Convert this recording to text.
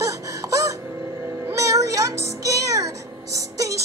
Mary, I'm scared. Stay.